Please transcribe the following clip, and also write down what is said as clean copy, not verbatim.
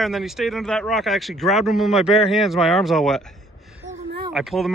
And then he stayed under that rock. I actually grabbed him with my bare hands. My arm's all wet. Pulled him out. I pulled him